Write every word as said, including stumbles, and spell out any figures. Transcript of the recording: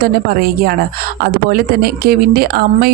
തന്നെ പറയുകയാണ്. അതുപോലെ തന്നെ കെവിന്റെ അമ്മ.